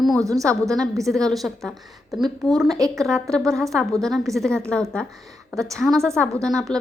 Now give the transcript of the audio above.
मोजून साबुदाणा भिजत घालू शकता. तर मी पूर्ण एक रात्रभर हा साबुदाणा भिजत घातला होता. आता छान असा साबुदाणा आपला.